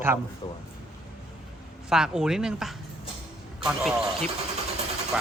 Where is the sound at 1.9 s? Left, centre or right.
Centre.